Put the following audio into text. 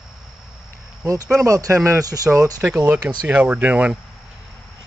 Well, it's been about 10 minutes or so. Let's take a look and see how we're doing.